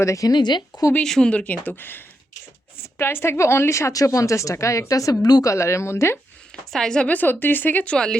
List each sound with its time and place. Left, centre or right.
0.0 s a woman's voice: left
0.3 s speech: left
1.0 s a woman's voice: centre; by 6.1 s left
6.7 s a woman's voice: centre
7.1 s speech: left